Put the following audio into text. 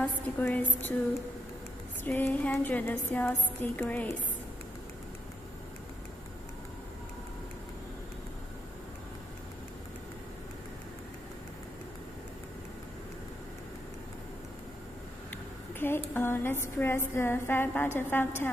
Degrees to 300 Celsius degrees. Okay, let's press the fire button 5 times.